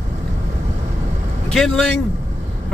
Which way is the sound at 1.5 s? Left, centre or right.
Centre.